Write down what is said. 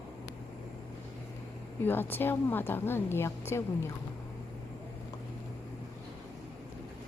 유아체험마당은 예약제 운영.